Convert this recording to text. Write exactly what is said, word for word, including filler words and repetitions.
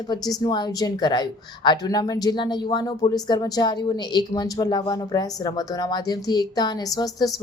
પચીસનું આયોજન કરાયું. આ ટુર્નામેન્ટ જિલ્લાના યુવાનો, પોલીસ કર્મચારીઓને એક મંચ પર લાવવાનો પ્રયાસ, રમતોના માધ્યમથી એકતા અને સ્વસ્થ.